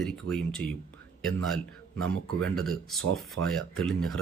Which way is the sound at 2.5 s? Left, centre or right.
Centre.